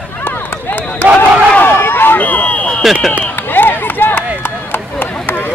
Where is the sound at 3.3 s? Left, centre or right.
Left.